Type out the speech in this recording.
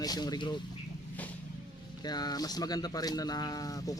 Yung regrowth. Kaya mas maganda pa rin na.